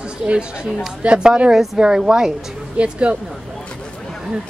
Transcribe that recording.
Just aged cheese. The butter is very white. It's goat milk.